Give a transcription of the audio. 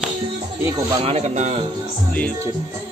Ini kubangannya kena. Iya.